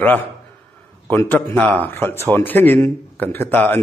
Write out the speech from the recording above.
A, contract hna hralh chhawn thlengin kan hre ta a ni.